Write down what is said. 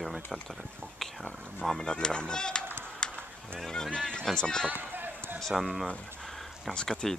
Mittfältare och Mohamed Abdirahman ensam på topp. Sen ganska tidigt.